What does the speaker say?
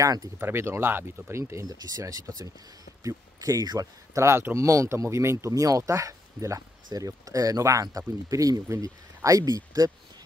Che prevedono l'abito, per intenderci, sia nelle situazioni più casual. Tra l'altro monta un movimento Miyota della serie 90, quindi premium, quindi high beat.